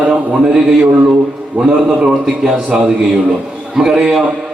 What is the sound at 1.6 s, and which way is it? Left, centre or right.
A man's voice, centre.